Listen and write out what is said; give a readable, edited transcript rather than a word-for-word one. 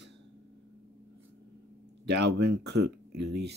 Dalvin Cook, Elite.